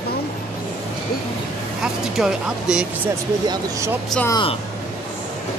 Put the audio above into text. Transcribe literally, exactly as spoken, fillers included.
Mum, we have to go up there because that's where the other shops are.